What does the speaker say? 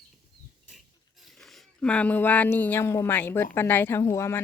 มามื้อวานนี้ยังบ่ไหม้เบิดปานใดทางหัวมัน